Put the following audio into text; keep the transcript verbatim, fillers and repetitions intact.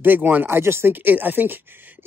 Big one. I just think, it, I think.